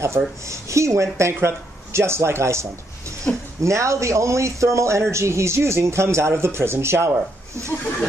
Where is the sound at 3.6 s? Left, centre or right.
Right.